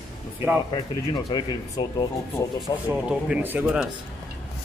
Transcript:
No final aperta ele de novo, sabe que ele soltou, soltou o pino de segurança.